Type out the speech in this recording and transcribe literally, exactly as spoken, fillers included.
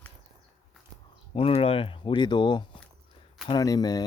오늘날 우리도 하나님의